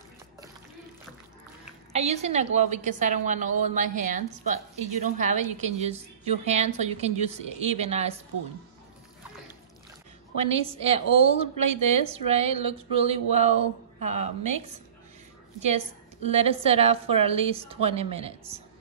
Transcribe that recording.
I'm using a glove because I don't want oil in my hands, but if you don't have it, you can use your hands, or you can use even a spoon. When it's all like this, right, looks really well mixed. Just let it set up for at least 20 minutes.